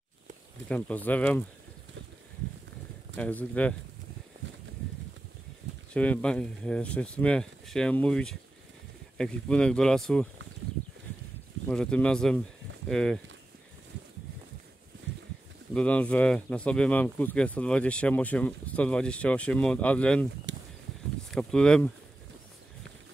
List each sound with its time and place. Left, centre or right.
0.7 s speech: centre
3.2 s speech: centre
5.9 s speech: centre
11.7 s speech: centre
15.7 s speech: centre
20.5 s a sound: right
21.3 s speech: centre